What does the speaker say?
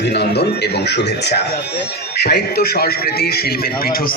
অভিনন্দন এবং শুভেচ্ছা। সাহিত্য, সংস্কৃতি, শিল্পের পীঠ।